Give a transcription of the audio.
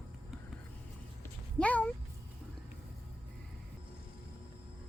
냐옹.